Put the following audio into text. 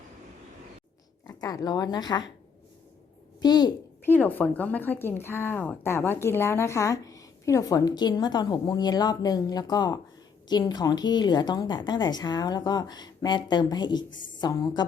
อากาศร้อนนะคะ พี่หลบฝนก็ไม่ค่อยกินข้าว แต่ว่ากินแล้วนะคะ พี่หลบฝนกินเมื่อตอน6 โมงเย็นรอบนึง แล้วก็กินของที่เหลือตั้งแต่เช้า แล้วก็แม่เติมไปให้อีก2กระ